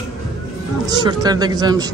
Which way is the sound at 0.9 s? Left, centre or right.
Centre.